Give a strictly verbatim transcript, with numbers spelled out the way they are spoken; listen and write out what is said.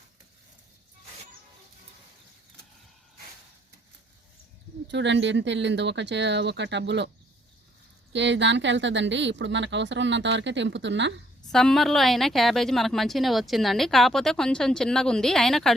చూడండి ఎంత వెళ్ళిందో ఒక ఒక టబ్బులో కేజీ దానికి వెళ్తుందండి. ఇప్పుడు మనకు అవసరం ఉన్నంత వరకే తెంపుతున్నా. సమ్మర్లో అయినా క్యాబేజీ మనకు మంచిగానే వచ్చిందండి. కాకపోతే కొంచెం చిన్నగా ఉంది అయినా.